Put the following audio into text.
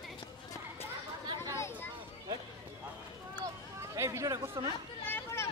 এই ভিডিওটা করছো না?